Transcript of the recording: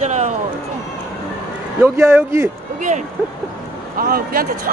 잖아요. 좀 여기야, 여기. 여기. 아, 우리한테.